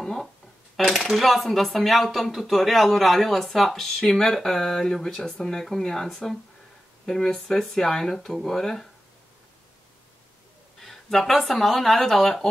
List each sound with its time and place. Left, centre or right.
0.0 s a sound: centre
0.8 s speech: centre
10.8 s speech: centre